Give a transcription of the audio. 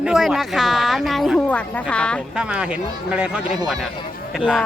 ด้วยนะคะนายหวดนะคะ ผมถ้ามาเห็นแมลงทอดอยู่ในหวดน่ะเป็นร้าน